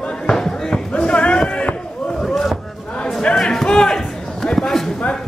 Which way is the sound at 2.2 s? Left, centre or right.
Centre.